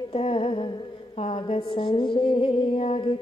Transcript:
ಆಗ ಸಂಜೆಯಾಗಿತ್ತ.